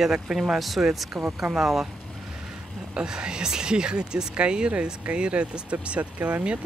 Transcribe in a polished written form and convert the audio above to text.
Я так понимаю, Суэцкого канала. Если ехать из Каира это 150 километров.